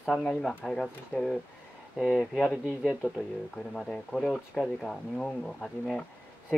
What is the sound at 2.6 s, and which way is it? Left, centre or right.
Speech, centre.